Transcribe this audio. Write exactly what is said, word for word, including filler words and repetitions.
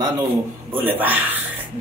Lá no Boulevard.